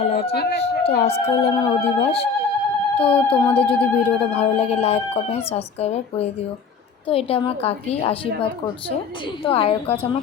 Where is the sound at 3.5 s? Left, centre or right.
Left.